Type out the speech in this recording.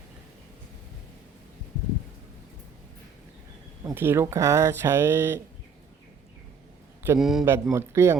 บางทีลูกค้าใช้ จนแบตหมดเกลี้ยง